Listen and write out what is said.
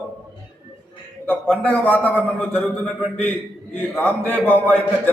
ఒక పండగ వాతావరణంలో జరుగుతున్నటువంటి ఈ రామ్దేవ్ బాబా యొక్క.